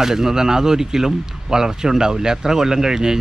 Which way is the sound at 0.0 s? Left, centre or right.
Centre.